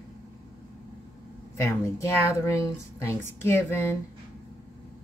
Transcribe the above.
Family gatherings, Thanksgiving.